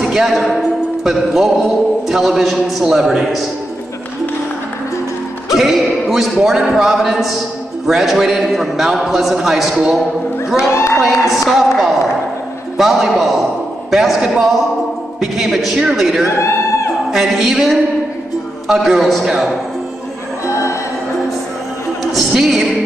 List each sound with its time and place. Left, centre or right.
0.0 s speech: centre
5.5 s speech: centre
11.0 s speech: centre
16.3 s a sound: left
17.1 s speech: centre
22.1 s music: centre